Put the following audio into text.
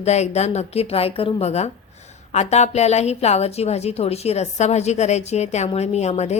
एकदा नक्की ट्राय करून बघा. आता आपल्याला ही फ्लावरची भाजी थोडीशी रस्सा भाजी करायची आहे, त्यामुळे मी यामध्ये